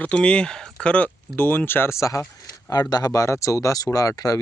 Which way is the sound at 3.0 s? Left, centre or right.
Left.